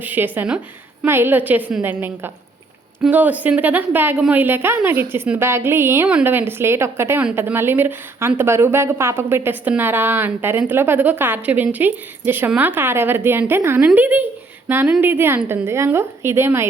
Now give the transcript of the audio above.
చేశాను. మా ఇల్లు వచ్చేసిందండి. ఇంకా వస్తుంది కదా బ్యాగ్ మోయలేక నాకు ఇచ్చేసింది. బ్యాగ్లో ఏం ఉండవండి, స్లేట్ ఒక్కటే ఉంటుంది. మళ్ళీ మీరు అంత బరువు బ్యాగ్ పాపకు పెట్టేస్తున్నారా అంటారు. ఇంతలో పదిగో కార్ చూపించి, జషమ్మ కార్ ఎవరిది అంటే నానండి ఇది, నానండి ఇది అంటుంది. అంగో ఇదే మా.